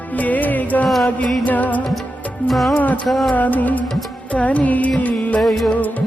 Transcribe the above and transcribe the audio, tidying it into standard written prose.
ഏകാകി ഞാൻ നാഥാ നീ കനിയില്ലയോ.